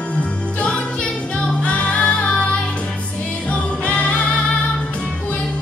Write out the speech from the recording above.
Don't you know I sit around with